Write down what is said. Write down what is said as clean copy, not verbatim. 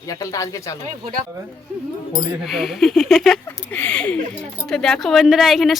এয়ারটেলটা আজকে চালু। তো দেখো বন্ধুরা, এখানে।